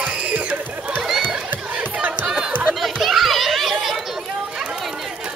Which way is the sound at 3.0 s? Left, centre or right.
Centre.